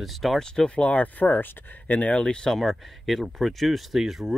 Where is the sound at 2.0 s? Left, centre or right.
Left.